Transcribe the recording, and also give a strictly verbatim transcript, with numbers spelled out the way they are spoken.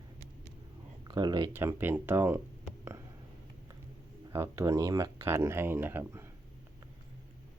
ก็เลยจำเป็นต้อง เอาตัวนี้มากันให้นะครับ